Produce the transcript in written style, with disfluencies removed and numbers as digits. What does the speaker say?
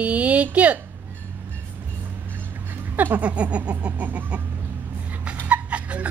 Cute.